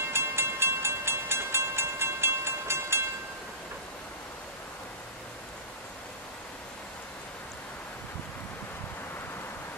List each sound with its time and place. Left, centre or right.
0.1 s train: right